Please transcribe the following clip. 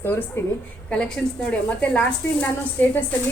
ತೋರಿಸ್ತೀನಿ ಕಲೆಕ್ಷನ್ಸ್ ನೋಡಿ. ಮತ್ತು ಲಾಸ್ಟ್ ಟೈಮ್ ನಾನು ಸ್ಟೇಟಸಲ್ಲಿ.